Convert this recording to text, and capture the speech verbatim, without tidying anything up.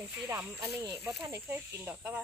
สีดำอันนี้บ่ทันได้เคยกินดอกแต่ว่า